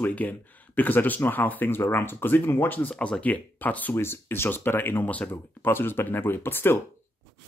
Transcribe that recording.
Again, because I just know how things were ramped up. Because even watching this, I was like, yeah, part 2 is just better in almost every way. Part 2 is better in every way. But still,